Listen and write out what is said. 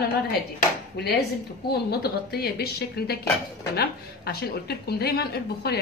نار هادية، ولازم تكون متغطيه بالشكل ده كده، تمام؟ عشان قلت لكم دايما البخار.